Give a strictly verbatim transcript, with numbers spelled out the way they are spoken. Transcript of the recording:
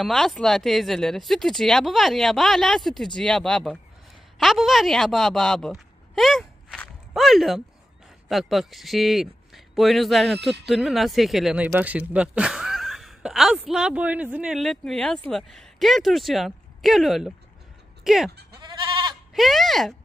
Ama asla teyzeleri. Süt içi ya bu var ya, bu hala süt içi ya baba. Ha bu var ya baba bu. He? Oğlum. Bak bak şey boynuzlarını tuttun mu nasıl hekeleniyor bak şimdi bak. Asla boynuzunu elletmiyor asla. Gel Turşan. Gel oğlum. Gel. He.